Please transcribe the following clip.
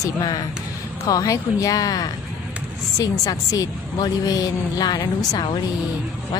สีมา ขอให้คุณย่า สิ่งศักดิ์สิทธิ์บริเวณลานอนุสาวรีย์วัด